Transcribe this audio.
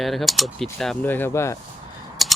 นะครับ กดติดตามด้วยครับว่า